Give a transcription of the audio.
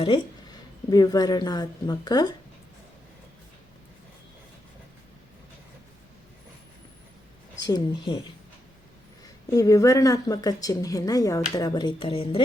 ವಿವರಣಾತ್ಮಕ ಚಿಹ್ನೆ. ಈ ವಿವರಣಾತ್ಮಕ ಚಿಹ್ನೆನ ಯಾವ ಥರ ಬರೀತಾರೆ ಅಂದರೆ,